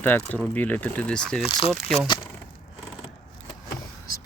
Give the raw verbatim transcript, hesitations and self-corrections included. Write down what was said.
Протектору біля п'ятдесяти відсотків.